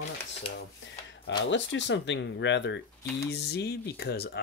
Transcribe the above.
On it, so let's do something rather easy because